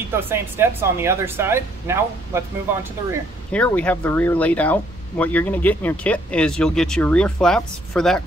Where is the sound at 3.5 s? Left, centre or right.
Centre.